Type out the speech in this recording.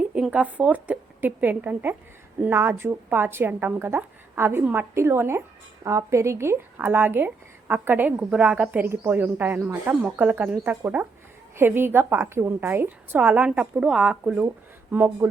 ఇంకా fourth tip ఏంటంటే నాజు పాచి అంటాం కదా, అవి మట్టిలోనే పెరిగి అలాగే అక్కడే గుబురాగా పెరిగిపోయి ఉంటాయి అన్నమాట. మొక్కలకంతా కూడా హెవీగా పాకి ఉంటాయి. సో అలాంటప్పుడు ఆకులు మొగ్గులు.